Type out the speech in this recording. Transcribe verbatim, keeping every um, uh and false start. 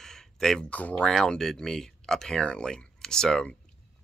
They've grounded me, apparently. So.